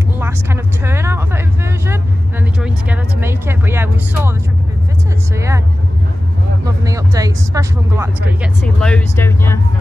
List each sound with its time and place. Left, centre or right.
0.2 s speech: centre
2.6 s speech: centre
6.6 s speech: centre
8.6 s speech: centre